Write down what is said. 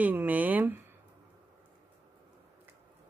İlmeğim.